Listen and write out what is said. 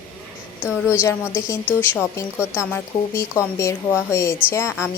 তো রোজার মধ্যে কিন্তু শপিং করতে আমার খুবই কম বের হওয়া হয়েছে। আমি।